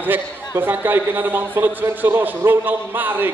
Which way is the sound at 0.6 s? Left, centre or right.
Right.